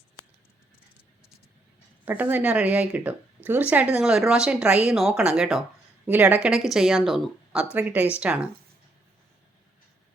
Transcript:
പെട്ടെന്ന് തന്നെ റെഡിയായി കിട്ടും. തീർച്ചയായിട്ടും നിങ്ങൾ ഒരു പ്രാവശ്യം ട്രൈ ചെയ്ത് നോക്കണം കേട്ടോ. എങ്കിലും ഇടയ്ക്കിടയ്ക്ക് ചെയ്യാൻ തോന്നും, അത്രയ്ക്ക് ടേസ്റ്റാണ്.